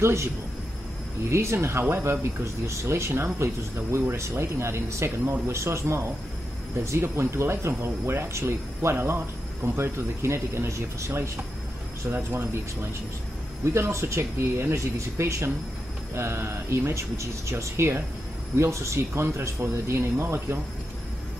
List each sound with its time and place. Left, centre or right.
0.0 s speech: right
1.3 s speech: right
12.1 s speech: right
13.7 s speech: right